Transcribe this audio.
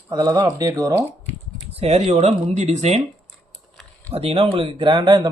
அதில் தான் அப்டேட் வரும். சேரீயோட முந்தி டிசைன் பார்த்தீங்கன்னா உங்களுக்கு கிராண்டாக இந்த.